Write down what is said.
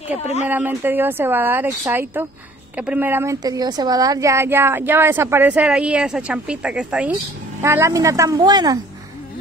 Que primeramente Dios se va a dar, exacto. Que primeramente Dios se va a dar. Ya va a desaparecer ahí esa champita que está ahí. La lámina tan buena.